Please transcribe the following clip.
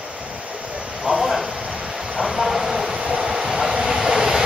まもなく3番ホーム。